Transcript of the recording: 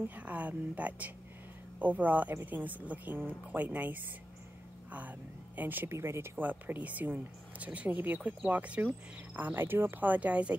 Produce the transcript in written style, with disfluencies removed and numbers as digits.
But overall, everything's looking quite nice and should be ready to go out pretty soon. So I'm just going to give you a quick walkthrough. I do apologize. I